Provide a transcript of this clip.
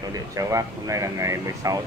Điện chào bác, hôm nay là ngày 16.